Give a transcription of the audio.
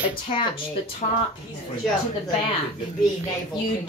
attach the top to the back. Being able You